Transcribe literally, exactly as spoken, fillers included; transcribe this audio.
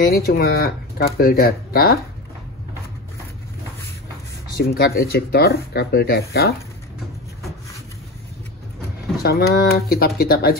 Ini cuma kabel data, SIM card ejector, kabel data, sama kitab-kitab aja.